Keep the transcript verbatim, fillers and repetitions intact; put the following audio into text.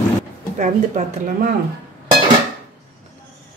திறந்து பார்த்துடலாமா?